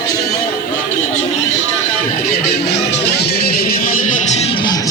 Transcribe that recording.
জন্য মাত্র 40 টাকার রেটের মাল। 40 টাকা রেটের মালে পাচ্ছেন।